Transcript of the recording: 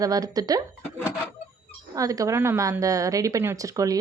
அதை வறுத்துட்டு அதுக்கப்புறம் நம்ம அந்த ரெடி பண்ணி வச்சுருக்கோம் இல்லையா.